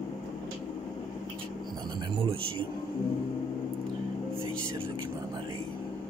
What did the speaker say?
Meu nome é Mologi, feiticeiro do Kimono Marei.